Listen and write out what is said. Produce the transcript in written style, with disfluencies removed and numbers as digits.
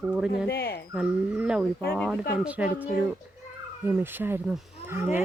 ഞാൻ നല്ല ഒരുപാട് ടെൻഷൻ അടിച്ചൊരു നിമിഷമായിരുന്നു. അങ്ങനെ.